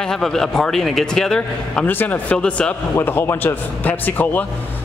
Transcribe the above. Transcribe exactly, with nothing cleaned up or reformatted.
I have a, a party and a get together, I'm just gonna fill this up with a whole bunch of Pepsi Cola.